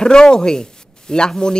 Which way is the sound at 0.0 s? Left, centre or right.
Centre.